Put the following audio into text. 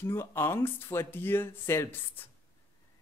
Nur Angst vor dir selbst.